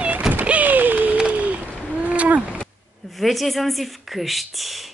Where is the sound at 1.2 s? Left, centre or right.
Right.